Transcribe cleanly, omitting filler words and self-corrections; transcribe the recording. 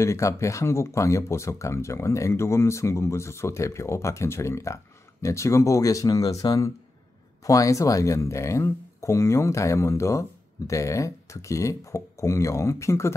카페 한국광역보석감정원 앵두금 승분분석소 대표 박현철입니다. 네, 지금 보고 계시는 것은 포항에서 발견된 공룡 다이아몬드 대 특히 공룡 핑크.